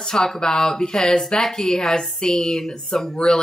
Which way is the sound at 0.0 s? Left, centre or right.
Centre.